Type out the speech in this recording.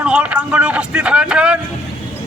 হল প্রাঙ্গণে উপস্থিত হয়েছেন।